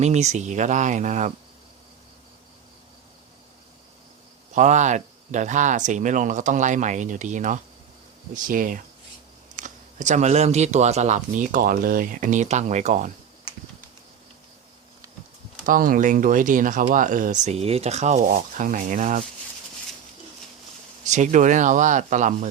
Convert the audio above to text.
ไม่มีสีก็ได้นะครับ เพราะว่าเดี๋ยวถ้าสีไม่ลงเราก็ต้องไล่ใหม่กันอยู่ดีเนาะ โอเค ก็จะมาเริ่มที่ตัวตลับนี้ก่อนเลย อันนี้ตั้งไว้ก่อน ต้องเล็งดูให้ดีนะครับว่าสีจะเข้าออกทางไหนนะครับ เช็คดูด้วยนะว่าตลับหมึก